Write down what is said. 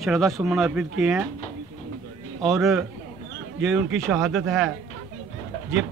श्रद्धा सुमन अर्पित किए हैं और ये उनकी शहादत है, ये।